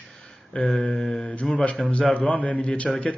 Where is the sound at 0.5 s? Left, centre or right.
Left.